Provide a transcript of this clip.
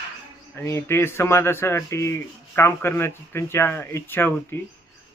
आणि ते समाजासाठी काम करण्याची त्यांची इच्छा होती.